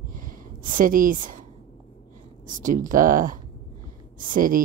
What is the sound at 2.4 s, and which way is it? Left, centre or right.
Speech, right.